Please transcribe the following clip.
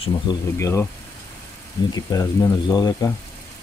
Με αυτόν τον καιρό. Είναι και περασμένες 12.